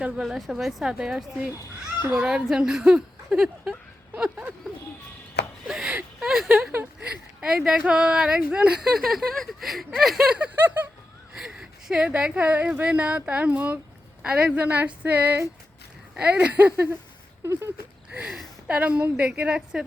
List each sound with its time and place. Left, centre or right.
0.2 s speech: centre
5.6 s a sound: centre
7.4 s speech: centre
11.3 s speech: centre
17.4 s a sound: right
18.7 s speech: centre